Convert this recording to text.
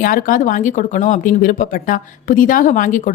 யாருக்காவது வாங்கி கொடுக்கணும் அப்படின்னு விருப்பப்பட்டா புதிதாக வாங்கி.